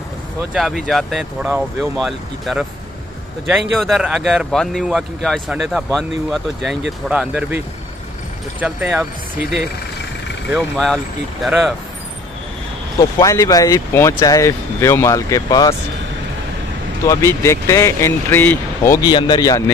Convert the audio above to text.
सोचा अभी जाते हैं थोड़ा वेव मॉल की तरफ, तो जाएंगे उधर, अगर बंद नहीं हुआ, क्योंकि आज संडे था, बंद नहीं हुआ तो जाएंगे थोड़ा अंदर भी। तो चलते हैं अब सीधे वेव मॉल की तरफ। तो फाइनली भाई पहुंचा है वेव मॉल के पास। तो अभी देखते हैं एंट्री होगी अंदर या नहीं।